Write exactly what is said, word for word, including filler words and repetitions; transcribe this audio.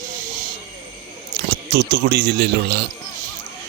തൂത്തുക്കുടി ജില്ലയിലുള്ള.